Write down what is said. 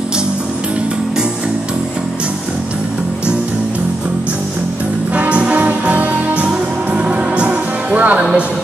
We're on a mission.